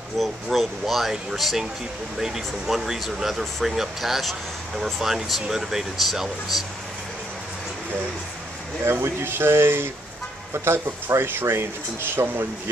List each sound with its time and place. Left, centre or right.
0.2 s speech: centre
8.8 s speech: right